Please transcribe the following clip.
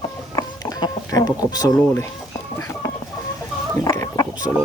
ไก่ประกบโซโล่เลยนะครับ เป็นไก่ประกบโซโล่